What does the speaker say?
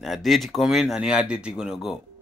A dirty come in and a dirty gonna go.